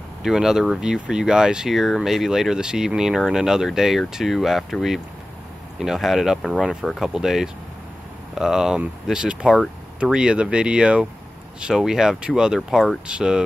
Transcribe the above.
Do another review for you guys here, maybe later this evening or in another day or two after we've, you know, had it up and running for a couple days. This is part 3 of the video, so we have two other parts.